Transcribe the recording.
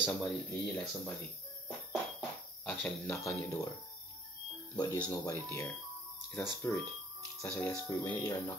Somebody, you hear like somebody actually knock on your door, but there's nobody there. It's a spirit. It's actually a spirit. When you hear a knock